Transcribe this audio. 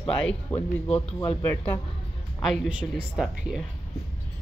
By when we go to Alberta, I usually stop here.